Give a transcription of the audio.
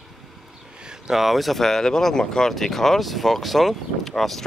Now it's available at McCarthy Cars, Vauxhall, Astra.